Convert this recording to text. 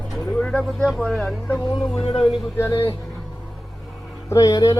ഒരു കുഴിയുടെ കുത്തിയാൽ പോരെ, 2-3 കുഴിയുടെ ഇനി കുത്തിയാലേ ഇത്ര ഏരിയയിൽ.